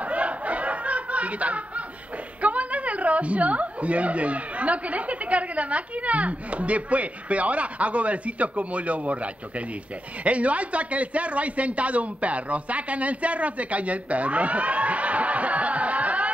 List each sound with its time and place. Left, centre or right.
0.0 s snicker: right
2.4 s a woman's voice: right